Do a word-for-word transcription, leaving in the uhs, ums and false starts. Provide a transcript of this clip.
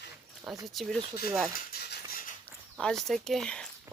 আজ হচ্ছে বৃহস্পতিবার। আজ থেকে।